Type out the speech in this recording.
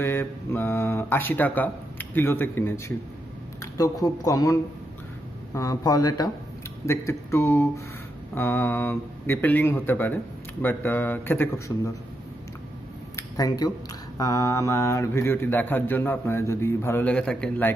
80 টাকা কিলোতে কিনেছি। তো খুব কমন ফল এটা, দেখতে একটু রিপেলিং হতে পারে, বাট খেতে খুব সুন্দর। Thank you আমার ভিডিওটি দেখার জন্য। আপনারা যদি ভালো লেগে থাকে লাইক।